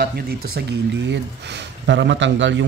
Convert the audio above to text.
Nyo dito sa gilid para matanggal yung